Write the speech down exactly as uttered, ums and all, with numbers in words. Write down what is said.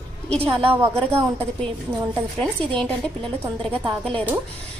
ఇది చాలా వగరుగా ఉంటుంది ఉంటుంది ఫ్రెండ్స్. ఇది ఏంటంటే పిల్లలు తొందరగా తాగలేరు.